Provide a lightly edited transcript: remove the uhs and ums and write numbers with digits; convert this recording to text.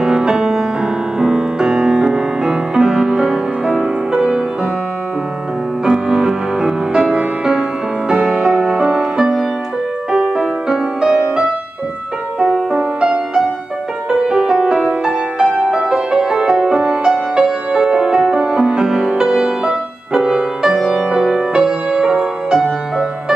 (no speech)